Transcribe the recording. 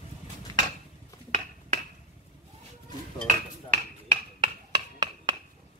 Chúng tôi vẫn đang.